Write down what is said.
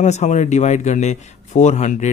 छ भने डिभाइड गर्ने 400।